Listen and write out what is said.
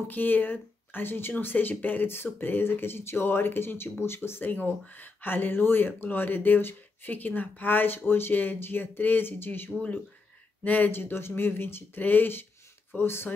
Que a gente não seja pega de surpresa, que a gente ore, que a gente busque o Senhor. Aleluia, glória a Deus. Fique na paz. Hoje é dia 13 de julho, né, de 2023. Foi o sonho.